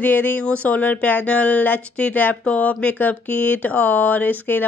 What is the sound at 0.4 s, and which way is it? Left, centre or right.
Speech, left.